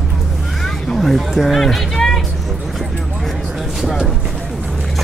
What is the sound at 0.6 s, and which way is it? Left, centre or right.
Speech, centre.